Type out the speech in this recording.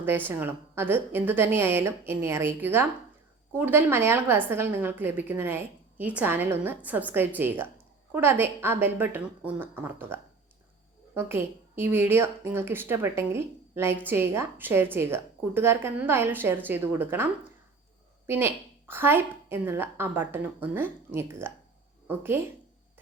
നിർദ്ദേശങ്ങളും അത് എന്തു തന്നെയായാലും എന്നെ അറിയിക്കുക. കൂടുതൽ മലയാള ക്ലാസ്സുകൾ നിങ്ങൾക്ക് ലഭിക്കുന്നതിനായി ഈ ചാനൽ ഒന്ന് സബ്സ്ക്രൈബ് ചെയ്യുക. കൂടാതെ ആ ബെൽ ബട്ടണും ഒന്ന് അമർത്തുക. ഓക്കെ, ഈ വീഡിയോ നിങ്ങൾക്ക് ഇഷ്ടപ്പെട്ടെങ്കിൽ ലൈക്ക് ചെയ്യുക, ഷെയർ ചെയ്യുക. കൂട്ടുകാർക്ക് എന്തായാലും ഷെയർ ചെയ്ത് കൊടുക്കണം. പിന്നെ ഹൈപ്പ് എന്നുള്ള ആ ബട്ടണും ഒന്ന് ഞെക്കുക. ഓക്കെ.